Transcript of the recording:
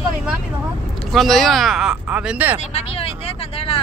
Con mi mami nosotros. Cuando iban a vender. Mi mami iba a vender cuando era la